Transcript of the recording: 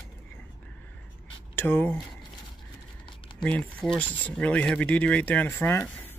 Toe reinforced. It's really heavy duty right there in the front.